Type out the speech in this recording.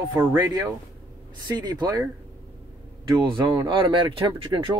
For radio, CD player, dual zone automatic temperature control.